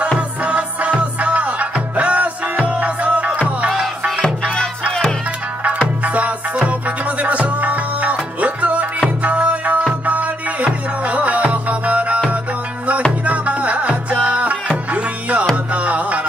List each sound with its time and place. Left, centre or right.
0.5 s music: right
6.0 s music: right
13.2 s music: right
15.7 s music: right